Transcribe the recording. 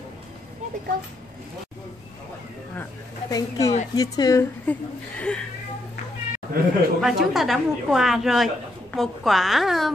There we go. Thank you. You too. Và chúng ta đã mua quà rồi. Một quả.